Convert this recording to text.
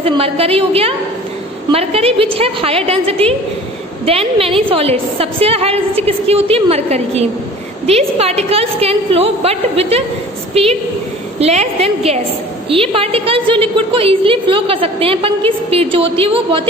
जैसे मरकरी हो गया, mercury which have higher density than many solids. सबसे ज़्यादा हायर डेंसिटी किसकी होती है? मरकरी की। These particles can flow but with speed less than gas. ये पार्टिकल्स जो लिक्विड को इजीली फ्लो कर सकते हैं, पर उनकी स्पीड जो होती है वो बहुत।